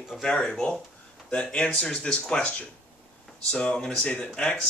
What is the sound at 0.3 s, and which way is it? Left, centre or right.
Speech, centre.